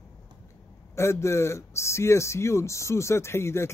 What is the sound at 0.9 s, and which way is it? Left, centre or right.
Speech, left.